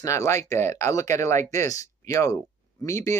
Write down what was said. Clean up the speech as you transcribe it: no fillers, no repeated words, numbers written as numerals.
not like that. I look at it like this. Yo, me being